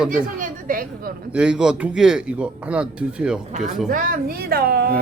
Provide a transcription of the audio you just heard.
죄송해도 돼 그거는. 예, 이거 두 개 이거 하나 드세요. 계속. 감사합니다.